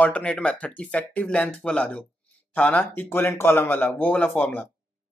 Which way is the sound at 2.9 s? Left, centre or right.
Left.